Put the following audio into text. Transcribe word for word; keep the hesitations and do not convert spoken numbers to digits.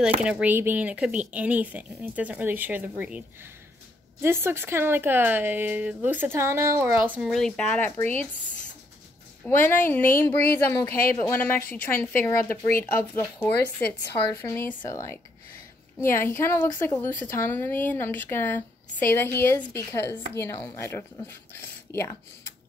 Like an Arabian, it could be anything. It doesn't really share the breed. This looks kind of like a Lusitano, or else I'm really bad at breeds. When I name breeds, I'm okay, but when I'm actually trying to figure out the breed of the horse, it's hard for me. So, like, yeah, he kind of looks like a Lusitano to me, and I'm just gonna say that he is because, you know, I don't, yeah.